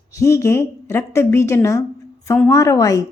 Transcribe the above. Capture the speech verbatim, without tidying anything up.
ಹೀಗೆ ರಕ್ತಬೀಜನ ಸಂಹಾರವಾಯಿತು.